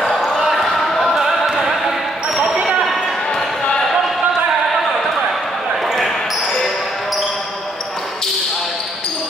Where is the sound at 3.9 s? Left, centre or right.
Centre.